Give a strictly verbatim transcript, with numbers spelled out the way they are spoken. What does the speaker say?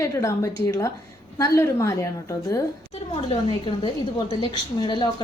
ആയിട്ട് ഇടാൻ പറ്റിയുള്ള നല്ലൊരു മാലയാണ് കേട്ടോ ഇത്. ഒരു മോഡൽ വന്നേക്കുന്നത് ഇതുപോലത്തെ ലക്ഷ്മിയുടെ ലോക്കറ്റ്.